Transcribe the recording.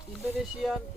Indonesian.